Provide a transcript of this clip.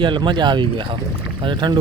એટલે મજા આવી ગઈ. હા, પાછું ઠંડુ.